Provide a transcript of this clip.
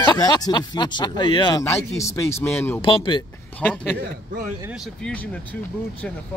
Back to the Future. Yeah. The Nike Space Manual. Pump it. Pump it. Yeah, bro, and it's a fusion of two boots and a